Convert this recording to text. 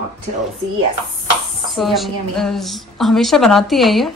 Cocktails, yes. So, Yummy, yummy. हमेशा बनाती है ये।